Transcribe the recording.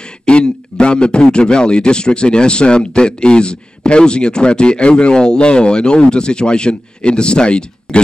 In Brahmaputra Valley districts in Assam that is posing a threat to the overall law and order situation in the state.